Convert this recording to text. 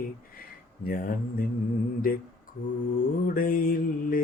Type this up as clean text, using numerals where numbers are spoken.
ഞാൻ നിന്റെ കൂടെയില്ലേ.